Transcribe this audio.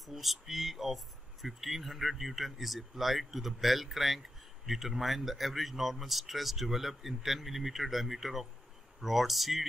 Force P of 1500 Newton is applied to the bellcrank. Determine the average normal stress developed in 10 mm diameter of rod CD.